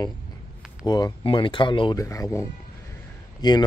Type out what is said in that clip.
Want or Monte Carlo that I want.